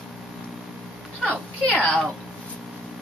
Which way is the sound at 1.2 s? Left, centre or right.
Left.